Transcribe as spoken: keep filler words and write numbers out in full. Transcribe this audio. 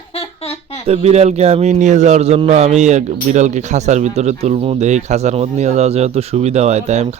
তো বিড়ালকে আমি নিয়ে যাওয়ার জন্য আমি এক বিড়ালকে খাঁচার ভিতরে তুলবো, দেখি খাঁচার মধ্যে নিয়ে যাওয়া যেহেতু সুবিধা হয়, তাই আমি।